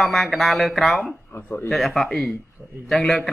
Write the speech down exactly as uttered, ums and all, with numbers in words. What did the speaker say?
បានកណ្ដាលលើក្រោម អក្សរ E ចុចអក្សរ E អញ្ចឹងលើ។